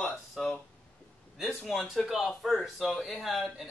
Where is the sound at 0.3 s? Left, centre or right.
Centre.